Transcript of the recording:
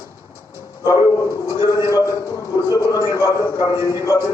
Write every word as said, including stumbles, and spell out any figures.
তবে উপজেলা নির্বাচন খুব গুরুত্বপূর্ণ নির্বাচন, কারণ এই নির্বাচন।